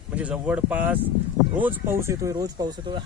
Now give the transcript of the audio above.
म्हणजे जवळपास रोज पाऊस येतोय, रोज पाऊस येतोय.